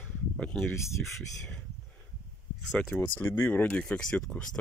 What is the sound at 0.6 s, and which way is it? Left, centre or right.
Speech, left.